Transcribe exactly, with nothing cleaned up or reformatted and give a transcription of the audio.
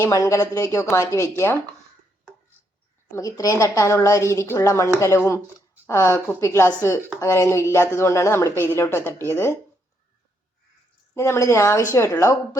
മൺകലത്തിലേക്കൊക്കെ മാറ്റി വയ്ക്കാം. നമുക്ക് ഇത്രയും തട്ടാനുള്ള രീതിക്കുള്ള മൺകലവും കുപ്പി ഗ്ലാസ് അങ്ങനെയൊന്നും ഇല്ലാത്തത് കൊണ്ടാണ് നമ്മളിപ്പോൾ ഇതിലോട്ട് തട്ടിയത്. ഇനി നമ്മളിതിനാവശ്യമായിട്ടുള്ള ഉപ്പ്.